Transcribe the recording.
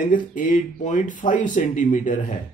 Length 8.5 centimetre है।